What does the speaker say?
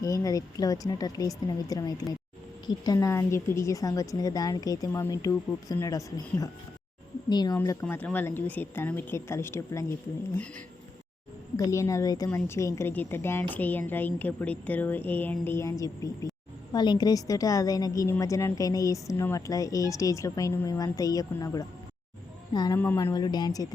ఏం కాదు, ఎట్లా వచ్చినట్టు అట్లా వేస్తున్నాం ఇద్దరం అయితే. కిట్టన అని చెప్పి డీజే సాంగ్ వచ్చింది కదా, దానికైతే మా మింటూ ఊపుతున్నాడు అసలు. ఇంకా నేను అమలక్క మాత్రం వాళ్ళని చూసి ఎత్తాను, ఇట్లా ఎత్తాలి స్టెప్పులు అని చెప్పి. గల్లీ అయితే మంచిగా ఎంకరేజ్ చేస్తారు, డ్యాన్స్లు వేయండి రా, ఇంకెప్పుడు ఇస్తారు వేయండి అని చెప్పి. వాళ్ళ ఎంకరేజ్ తోటి అదైనా గీ నిమజ్జనానికైనా వేస్తున్నాం అట్లా. ఏ స్టేజ్లో పైన మేము అంత వేయకున్నా కూడా. నానమ్మ మనవలు డ్యాన్స్ అయితే.